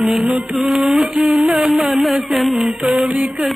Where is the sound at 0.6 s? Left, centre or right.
Centre.